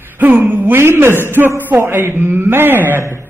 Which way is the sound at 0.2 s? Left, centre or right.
Right.